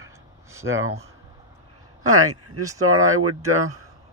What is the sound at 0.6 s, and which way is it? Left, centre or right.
Speech, right.